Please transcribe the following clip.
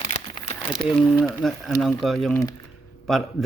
Ito yung ano ko, yung.